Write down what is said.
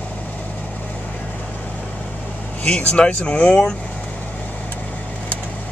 Heat's nice and warm.